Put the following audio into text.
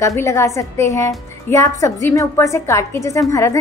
भी लगा सकते हैं, या आप सब्जी में ऊपर से काट के, जैसे हम हरा धनिया।